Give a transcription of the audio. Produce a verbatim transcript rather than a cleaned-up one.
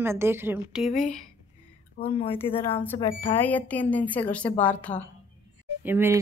मैं देख रही हूँ टीवी और मोहित इधर आराम से बैठा है। ये तीन दिन से घर से बाहर था। ये मेरे।